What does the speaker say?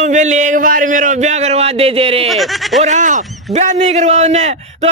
पहले एक बार मेरो ब्याह करवा दीजे रे। और हाँ, ब्याह नहीं करवाओ ने तो।